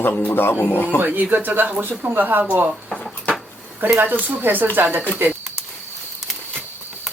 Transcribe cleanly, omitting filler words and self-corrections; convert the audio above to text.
공부도 하고 뭐. 뭐 이것저것 하고 싶은 거 하고 그래가지고 숲 해설자 이제 그때.